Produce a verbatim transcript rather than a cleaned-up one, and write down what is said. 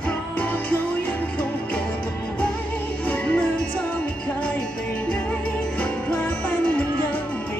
เพราะเขายังคงเก็บมันไว้ เหมือนเธอไม่เคยไปไหน แผลเป็นมันยังไม่